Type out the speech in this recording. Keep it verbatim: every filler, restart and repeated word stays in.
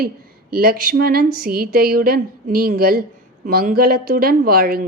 லக்ஷ்மணன் சீதையுடன் நீங்கள் மங்களத்துடன் வாழுங்கள்.